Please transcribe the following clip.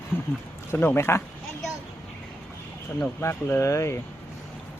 สนุกไหมคะ สนุกมากเลย